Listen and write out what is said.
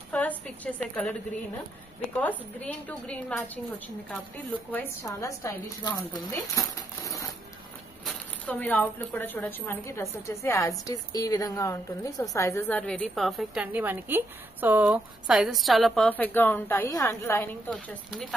First pick చేసే colour green, because green to green matching వచ్చింది కాబట్టి లుక్ wise చాలా స్టైలిష్ గా ఉంటుంది. సో మీరు అవుట్లుక్ కూడా చూడొచ్చు. మనకి డ్రెస్ వచ్చేసి as it is ఈ విధంగా ఉంటుంది. So sizes are very perfect అండి మనకి. సో సైజెస్ చాలా పర్ఫెక్ట్ గా ఉంటాయి అండ్ లైనింగ్ తో వచ్చేస్తుంది.